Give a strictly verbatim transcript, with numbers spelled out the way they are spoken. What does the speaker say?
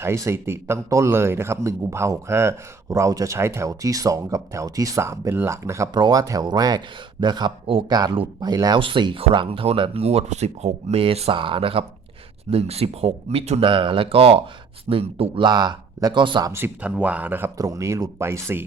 ช้สถิติตั้งต้นเลยนะครับหนึ่งกุมภาพันธ์หกห้า เราจะใช้แถวที่ สอง กับแถวที่ สาม เป็นหลักนะครับ เพราะว่าแถวแรกนะครับ โอกาสหลุดไปแล้ว สี่ ครั้งเท่านั้นงวด สิบหก เมษายนนะครับ หนึ่ง สิบหก มิถุนาแล้วก็ หนึ่ง ตุลาแล้วก็ สามสิบ ธันวานะครับ ตรงนี้หลุดไป สี่